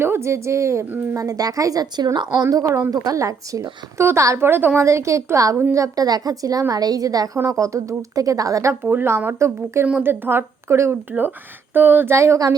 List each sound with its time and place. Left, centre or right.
0.0 s a woman's voice: right
1.1 s a woman's voice: right
8.8 s speech: right